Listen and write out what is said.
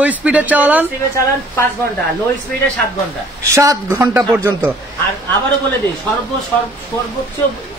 স্পিডে চালান, স্পিডে চালান 5 ঘন্টা, লো স্পিডে 7 ঘন্টা। 7 ঘন্টা পর্যন্ত। আর আবারও বলে দিই, সর্বোচ্চ।